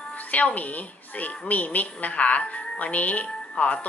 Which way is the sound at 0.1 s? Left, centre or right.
Left.